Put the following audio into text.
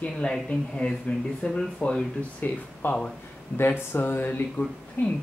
Lighting has been disabled for you to save power. That's a really good thing.